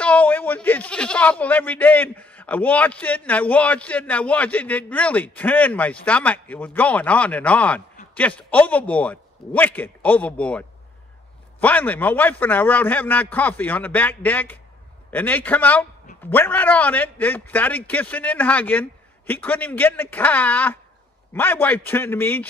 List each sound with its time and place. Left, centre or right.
0.0 s a man's voice: centre
11.6 s a man's voice: centre